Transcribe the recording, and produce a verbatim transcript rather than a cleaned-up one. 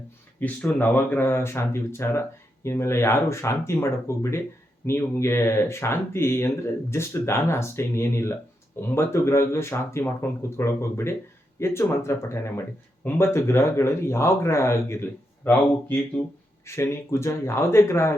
ಇಷ್ಟು ನವಗ್ರಹ ಶಾಂತಿ ವಿಚಾರ. ಇನ್ಮೇಲೆ ಯಾರು ಶಾಂತಿ ಮಾಡೋಕ್ಕೆ ಹೋಗ್ಬಿಡಿ. ನಿಮಗೆ ಶಾಂತಿ ಅಂದರೆ ಜಸ್ಟ್ ದಾನ ಅಷ್ಟೇ, ಇನ್ನೇನಿಲ್ಲ. ಒಂಬತ್ತು ಗ್ರಹಗಳು ಶಾಂತಿ ಮಾಡ್ಕೊಂಡು ಕೂತ್ಕೊಳ್ಳೋಕೆ ಹೋಗ್ಬಿಡಿ. ಹೆಚ್ಚು ಮಂತ್ರ ಪಠಣೆ ಮಾಡಿ. ಒಂಬತ್ತು ಗ್ರಹಗಳಲ್ಲಿ ಯಾವ ಗ್ರಹ ಆಗಿರಲಿ, ರಾಹು, ಕೇತು, ಶನಿ, ಕುಜ, ಯಾವುದೇ ಗ್ರಹ.